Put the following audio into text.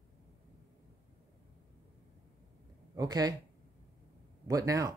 Okay. What now?